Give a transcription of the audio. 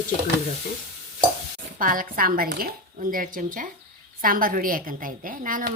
ಚಿಕ್ಕೊಂಡ್ರು friends. ಪಾಲಕ್ ಸಾಂಬಾರಿಗೆ ಒಂದೆರಡು ಚಮಚ ಸಾಂಬಾರು ಹುಡಿ ಹಾಕಂತ ಇದ್ದೆ ನಾನು.